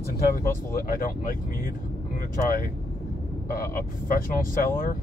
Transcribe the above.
It's entirely possible that I don't like mead. I'm going to try a professional cellar.